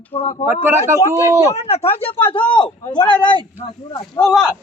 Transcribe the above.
ખટકો રાખ કહું છું. નખાવજે પાછો. જોડે રહી. ઓ વાહ.